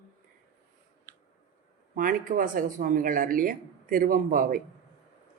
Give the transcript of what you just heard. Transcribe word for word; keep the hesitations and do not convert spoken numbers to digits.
மாணிக்கவாசக சுவாமிகள் அருளிய திருவெம்பாவை.